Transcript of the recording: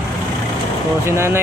So si nanay.